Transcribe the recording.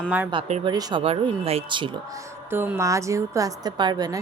আমার বাপের বাড়ির সবারও ইনভাইট ছিল। তো মা যেহেতু আসতে পারবে না,